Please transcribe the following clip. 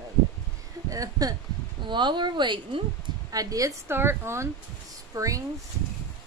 While we're waiting, I did start on Spring's.